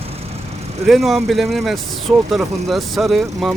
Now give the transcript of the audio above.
Renault ambleminin hemen sol tarafında sarı.